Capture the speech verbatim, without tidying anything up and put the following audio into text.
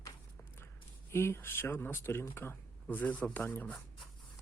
І ще одна сторінка з завданнями.